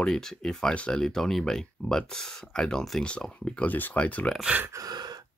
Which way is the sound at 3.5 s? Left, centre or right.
Left.